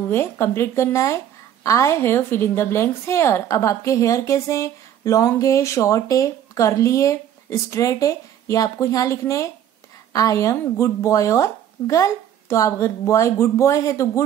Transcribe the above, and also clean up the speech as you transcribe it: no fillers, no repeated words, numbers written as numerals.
हुए कंप्लीट करना है। I have fill in the blanks hair. अब आपके हेयर कैसे हैं, लॉन्ग है, शॉर्ट है, करली है, स्ट्रेट है, ये आपको यहाँ लिखने हैं। I am good boy और गर्ल, तो आप अगर boy good boy है तो गुड।